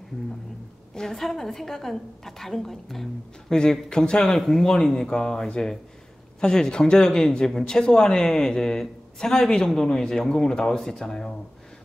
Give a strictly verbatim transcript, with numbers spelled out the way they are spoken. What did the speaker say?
음. 왜냐면 사람마다 생각은 다 다른 거니까요. 음. 근데 이제 경찰관이 공무원이니까 이제 사실 이제 경제적인 이제 뭐 최소한의 이제 생활비 정도는 이제 연금으로 나올 수 있잖아요.